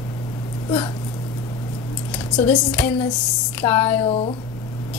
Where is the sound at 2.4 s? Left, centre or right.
Centre.